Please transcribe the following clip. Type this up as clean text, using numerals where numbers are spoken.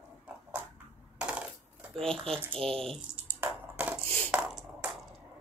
Hehehe.